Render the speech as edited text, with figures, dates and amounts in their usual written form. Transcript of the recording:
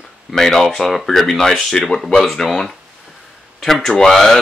Made off, so I figured it'd be nice to see what the weather's doing. Temperature-wise,